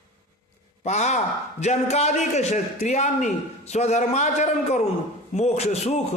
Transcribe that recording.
पहा, जनकाधिक क्षत्रियांनी स्वधर्माचरण करून मोक्ष सुख.